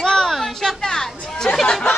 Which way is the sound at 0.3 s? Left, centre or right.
Centre.